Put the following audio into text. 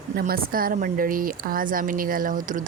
नमस्कार मंडळी, आज आम्ही निघालो आहोत.